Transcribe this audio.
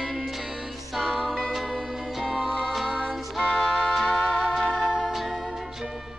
Into someone's heart.